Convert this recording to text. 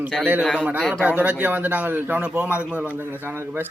கடையில் விட மாட்டாங்க. இப்போ தொடர்ச்சியாக வந்து நாங்கள் டவுனுக்கு போவோம். அதுக்கு முதல்ல வந்து எங்கள் சேனலுக்கு.